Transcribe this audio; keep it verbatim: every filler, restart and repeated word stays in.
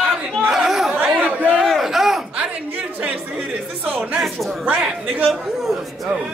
I didn't I didn't get a chance to hear this. This all natural rap, nigga. Let's go.